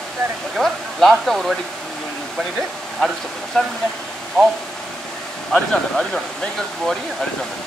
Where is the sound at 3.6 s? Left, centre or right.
Centre.